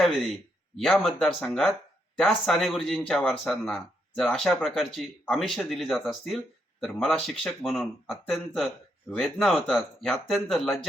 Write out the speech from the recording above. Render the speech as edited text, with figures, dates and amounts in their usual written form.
वेळी या मतदारसंघात त्याच साने गुरुजींच्या वारसांना जर अशा प्रकारची आमिष दिली जात असतील तर मला शिक्षक म्हणून अत्यंत वेदना होतात. हे अत्यंत लज्जा.